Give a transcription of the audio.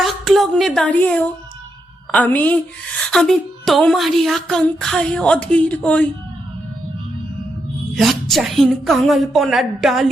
লগ্নে দাঁড়িয়েও আমি আমি তোমারই আকাঙ্ক্ষায় অধীর হই। লজ্জাহীন কাঙালপনার ডালি।